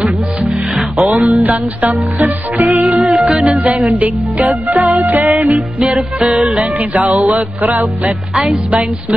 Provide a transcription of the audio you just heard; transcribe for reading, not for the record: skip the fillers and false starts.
Ondanks dat gesteel kunnen zij hun dikke buiken niet meer vullen. Geen sauerkraut met ijswijn.